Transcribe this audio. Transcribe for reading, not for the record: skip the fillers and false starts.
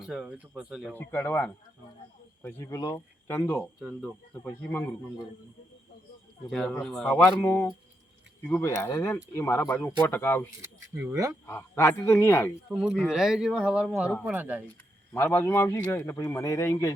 એ તો પછી લેવો. પછી કડવાન, પછી પેલો ચંદો, ચંદો, તો પછી મંગરું. મંગળું. તો પછી આપણે સવારમાં જીગુભાઈ હારે છે ને, એ મારા બાજુ 100% આવશે. એવું એમ? હા, રાતે તો નહીં આવી. તો હું બીવરાય જેવા સવારમાં હારું પણ જાય. મારા બાજુમાં આવશે કે એટલે પછી મને એ એમ કે.